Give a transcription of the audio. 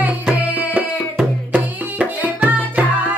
रे। दिल्ली के बाजार।